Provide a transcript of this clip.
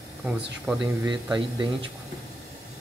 Como vocês podem ver, tá idêntico.